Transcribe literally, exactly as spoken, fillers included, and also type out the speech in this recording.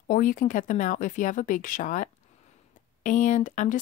or you can cut them out if you have a Big Shot. And I'm just